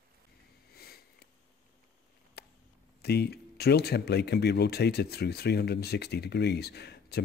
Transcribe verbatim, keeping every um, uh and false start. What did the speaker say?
The drill template can be rotated through three hundred and sixty degrees to